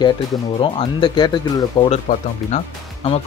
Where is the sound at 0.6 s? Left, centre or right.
Centre.